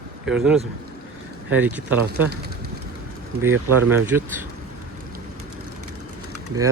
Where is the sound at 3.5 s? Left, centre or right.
Right.